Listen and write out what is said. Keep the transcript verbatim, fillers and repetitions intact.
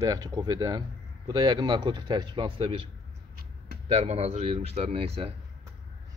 Bayaqki kofedən. Bu da yəqin narkotik tərkibli hansısa bir dərman hazırlayırmışlar nəysə.